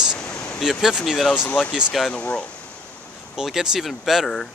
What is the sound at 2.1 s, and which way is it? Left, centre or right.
Speech, left.